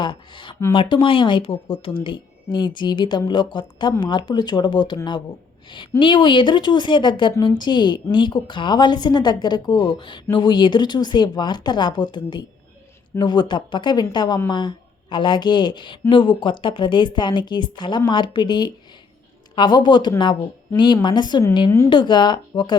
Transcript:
మటుమాయమైపోతుంది. నీ జీవితంలో కొత్త మార్పులు చూడబోతున్నావు. నీవు ఎదురు చూసే దగ్గర నుంచి నీకు కావలసిన దగ్గరకు నువ్వు ఎదురు చూసే వార్త రాబోతుంది. నువ్వు తప్పక వింటావమ్మా. అలాగే నువ్వు కొత్త ప్రదేశానికి స్థల మార్పిడి అవ్వబోతున్నావు. నీ మనసు నిండుగా ఒక